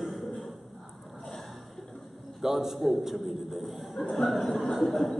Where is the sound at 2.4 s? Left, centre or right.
Centre.